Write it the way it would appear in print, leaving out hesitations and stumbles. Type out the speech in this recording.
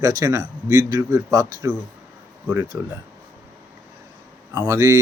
কাছে না বিদ্রুপের পাত্র করে তোলা। আমাদের।